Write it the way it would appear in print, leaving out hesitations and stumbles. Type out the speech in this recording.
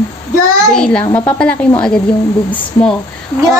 Day lang, mapapalaki mo agad yung boobs mo.